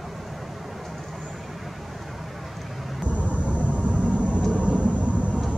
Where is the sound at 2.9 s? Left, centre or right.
Right.